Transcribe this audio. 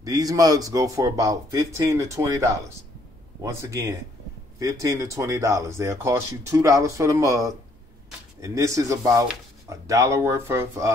These mugs go for about $15 to $20. Once again, $15 to $20. They'll cost you $2 for the mug, and this is about a dollar worth of